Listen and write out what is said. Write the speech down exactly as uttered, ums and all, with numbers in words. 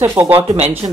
I forgot to mention.